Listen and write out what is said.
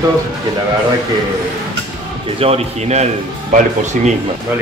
Que la verdad que ya original vale por sí misma. No le